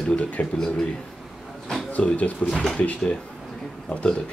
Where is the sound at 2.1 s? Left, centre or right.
Left.